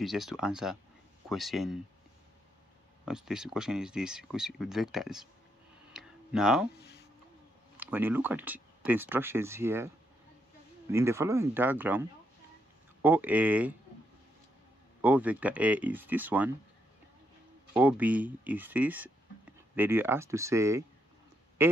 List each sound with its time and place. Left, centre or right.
0.0 s speech: centre
3.1 s speech: centre
5.9 s a sound: centre
6.8 s a sound: left
7.7 s speech: centre
15.0 s speech: centre
17.7 s speech: centre
21.6 s quack: centre